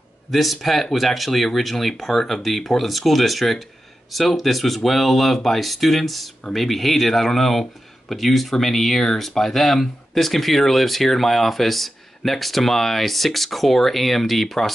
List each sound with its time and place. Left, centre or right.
0.3 s speech: centre